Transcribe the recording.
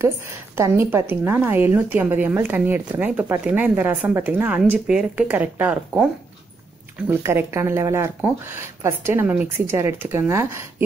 தண்ணி பார்த்திங்கன்னா நான் 750 ml தண்ணி எடுத்துருக்கேன். இப்போ பார்த்திங்கன்னா இந்த ரசம் பார்த்திங்கன்னா 5 பேருக்கு கரெக்டாக இருக்கும், உங்களுக்கு கரெக்டான லெவலாக இருக்கும். ஃபஸ்ட்டு நம்ம மிக்சி ஜார் எடுத்துக்கோங்க.